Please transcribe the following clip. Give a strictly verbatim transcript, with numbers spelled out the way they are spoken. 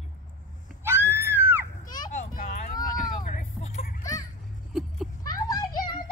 Oh God, I'm not gonna go very far.